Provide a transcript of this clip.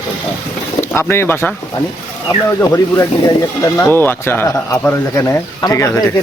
আপনি বাসা? পানি আপনি ওই যে হরিপুর একদিকে ইয়ে করলেন না? ও আচ্ছা। আপার ওই যেখানে। ঠিক আছে।